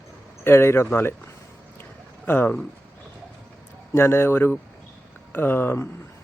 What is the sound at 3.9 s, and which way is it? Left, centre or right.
Speech, left.